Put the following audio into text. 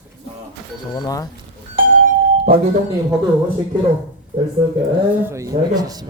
적어놔. 박이동님 호두 10kg 13개 3개. 270.